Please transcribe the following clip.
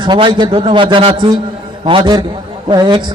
সবাইকে ধন্যবাদ জানাচ্ছি। আমাদের এক্স।